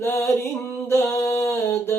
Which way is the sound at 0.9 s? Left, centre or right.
Left.